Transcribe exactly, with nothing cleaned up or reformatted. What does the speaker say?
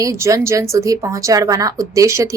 જન જન સુધી પહોંચાડવાના ઉદ્દેશ્યથી.